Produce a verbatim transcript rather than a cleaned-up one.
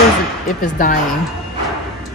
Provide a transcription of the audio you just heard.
If it's dying.